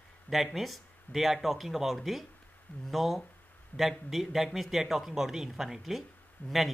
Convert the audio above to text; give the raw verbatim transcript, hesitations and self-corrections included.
That means they are talking about the no, that the, that means they are talking about the infinitely many.